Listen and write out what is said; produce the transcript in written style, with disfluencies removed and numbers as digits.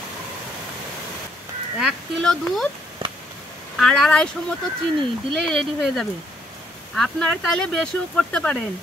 1 kilo দুধ আর 250 মতো চিনি দিলেই রেডি হয়ে যাবে। আপনারা চাইলে বেশিও করতে পারেন।